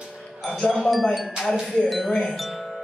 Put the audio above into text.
I dropped my bike out of fear and ran.